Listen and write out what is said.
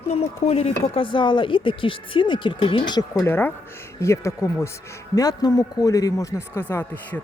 Кольорі показала, і такі ж ціни, тільки в інших кольорах. Є в такому ось м'ятному кольорі, можна сказати, що.